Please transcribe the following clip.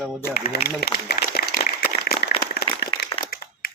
मध्ये अभिनंदन करूया.